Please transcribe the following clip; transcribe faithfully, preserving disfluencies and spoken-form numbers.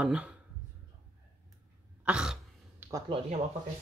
Ach Gott, Leute, ich habe auch vergessen.